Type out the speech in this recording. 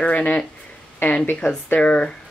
In it, and because they're